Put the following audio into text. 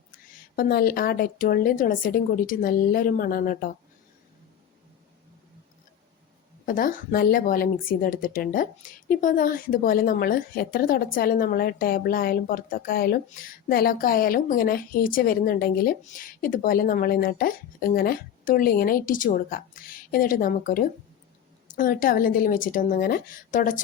അപ്പം ആ ഡെറ്റോളിന്റെയും തുളസിയുടെയും കൂടിയിട്ട് നല്ലൊരു മണമാണ് കേട്ടോ. അപ്പോൾ അതാ നല്ല പോലെ മിക്സ് ചെയ്തെടുത്തിട്ടുണ്ട്. ഇപ്പോൾ അതാ ഇതുപോലെ നമ്മൾ എത്ര തുടച്ചാലും നമ്മളെ ടേബിളായാലും പുറത്തൊക്കെ ആയാലും നിലമൊക്കെ ആയാലും ഇങ്ങനെ ഈച്ച വരുന്നുണ്ടെങ്കിൽ ഇതുപോലെ നമ്മൾ എന്നിട്ട് ഇങ്ങനെ തുള്ളി ഇങ്ങനെ ഇറ്റിച്ചു കൊടുക്കാം. എന്നിട്ട് നമുക്കൊരു ടവലെന്തെങ്കിലും വെച്ചിട്ടൊന്നിങ്ങനെ തുടച്ച്.